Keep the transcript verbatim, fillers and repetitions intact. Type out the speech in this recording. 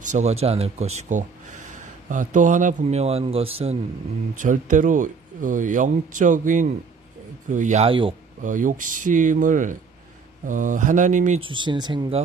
앞서가지 않을 것이고, 아, 또 하나 분명한 것은 음, 절대로 어, 영적인 그 야욕, 어, 욕심을 어, 하나님이 주신 생각,